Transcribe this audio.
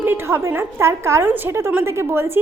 হবে না, তার কারণ সেটা তোমাদেরকে বলছি।